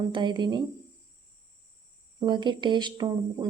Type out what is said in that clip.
ಇದ್ದೀನಿ. ಇವಾಗ ಟೇಸ್ಟ್.